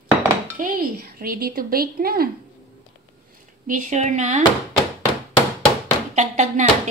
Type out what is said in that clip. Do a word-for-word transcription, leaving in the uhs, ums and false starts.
Okay, ready to bake na. Be sure na itagtag natin.